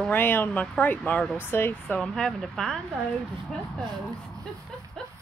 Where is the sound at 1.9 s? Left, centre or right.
Centre.